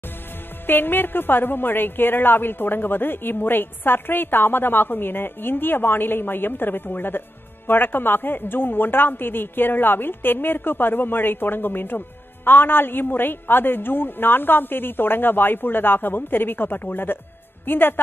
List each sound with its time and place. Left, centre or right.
0.7 s a woman's voice: left